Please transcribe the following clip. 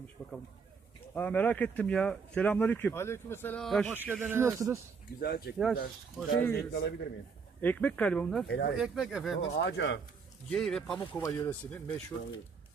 Bakalım. Aa, merak ettim ya. Selamünaleyküm. Aleykümselam, hoş geldiniz. Nasılsınız? Güzel çek, Ya güzel. Güzel zevk alabilir miyim? Ekmek galiba bunlar. Helal Bu ekmek efendim. O ağaca. Gey ve Pamukova yöresinin meşhur.